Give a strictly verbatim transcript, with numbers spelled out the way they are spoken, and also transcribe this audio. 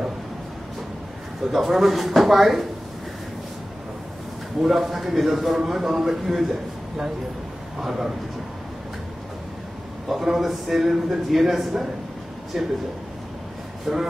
তো যখন আমরা দুঃখ পাই, মুড আপ থাকে, মেজাজ গরম হয়, তখন আমরা কি হয়ে যায়? বারবার হয়ে যায়। তখন আমাদের সেলের মধ্যে ডিএনএ আছে না, চেপে যায়। কারণ।